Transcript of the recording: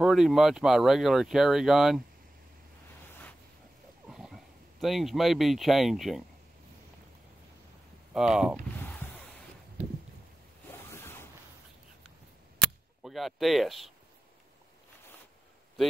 Pretty much my regular carry gun. Things may be changing. We got this. The